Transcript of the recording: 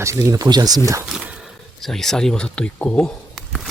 아직 능이는 보이지 않습니다. 자, 이 쌀이버섯도 있고.